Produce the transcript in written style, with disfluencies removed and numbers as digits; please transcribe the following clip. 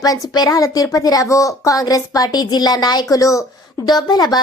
Sarpanch పెరాల Tirupathirao, Congress party జిల్లా నాయకులు దొబ్బల.